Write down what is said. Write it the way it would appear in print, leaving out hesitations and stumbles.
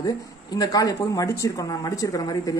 இந்த கால் எப்போதும் மடிச்சிருக்கணும், நான் மடிச்சிருக்கிற மாதிரி தெரியும்.